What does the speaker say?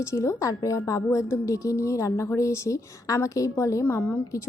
ছিল। তারপরে বাবু একদম ডেকে নিয়ে রান্নাঘরে এসেই আমাকেই বলে, মাম্মাম কিছু।